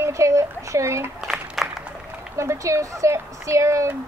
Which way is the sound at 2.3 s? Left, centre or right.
Right.